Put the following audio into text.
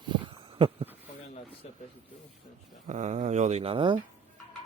Qolganlar tishlab tashlab. Ha, yo'qdinglar.